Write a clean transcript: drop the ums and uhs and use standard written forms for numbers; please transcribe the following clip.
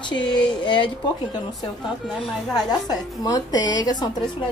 É de pouquinho, que eu não sei o tanto, né? Mas vai dar certo. Manteiga, são 3 colheres.